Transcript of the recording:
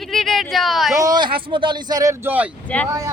গ্রিডের জয়। জয় হাসমত আলী স্যারের জয়।